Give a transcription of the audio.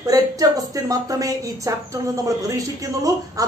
ഒരൊറ്റ ക്വസ്റ്റ്യൻ മാത്രമേ ഈ ചാപ്റ്ററിൽ നിന്ന് നമ്മൾ പ്രതീക്ഷിക്കുന്നുള്ളൂ.